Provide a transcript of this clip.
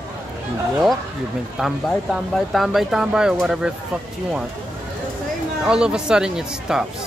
You walk, you make tambay, tambay, tambay, tambay, or whatever the fuck you want. All of a sudden it stops.